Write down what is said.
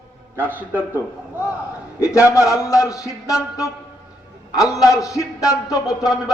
কার সিদ্ধান্ত? এটা আমার আল্লাহর সিদ্ধান্ত। আল্লাহর সিদ্ধান্ত মতো আমি।